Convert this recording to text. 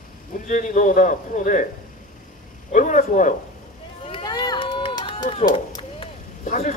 문재인이 너 나 풀어내. 얼마나 좋아요. 그렇죠. 사실.